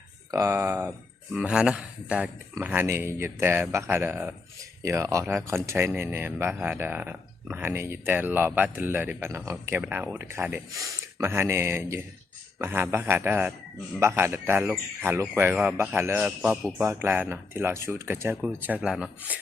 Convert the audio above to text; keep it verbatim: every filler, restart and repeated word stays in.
ก็ มหานะแต่มหานี่อยู่แต่บักหาด ยออร่าคอนเทนเนี่ยบักหาด มหานี่อยู่แต่รอบัตเลยดิบ้านเนาะโอเคบัดอาอุดคาเด มหานี่ มหาบักหาด บักหาดตาลุกหาลูกแควก็บักหาเลป้อปูป้อกลาเนาะที่เราชุดกระเจ้ากู้เจ้ากลาเนาะ